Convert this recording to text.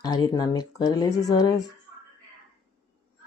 આ રીતના મિક્સ કરી લઈશું સરસ.